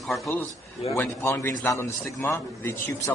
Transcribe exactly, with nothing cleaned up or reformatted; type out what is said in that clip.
Carpels. Yeah. When the pollen grains land on the stigma, the tube cell.